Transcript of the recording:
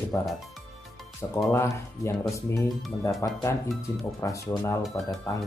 Barat. Sekolah yang resmi mendapatkan izin operasional pada tanggal